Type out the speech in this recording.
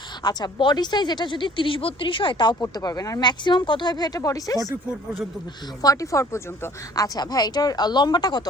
আচ্ছা, body size এটা যদি 30-32 হয় তাও পড়তে পারবেন। আর ম্যাক্সিমাম কত হয় ভাই এটা বডি সাইজ? 44 পর্যন্ত পড়তে পারবেন। 44 পর্যন্ত। আচ্ছা ভাই, এটার লম্বাটা কত?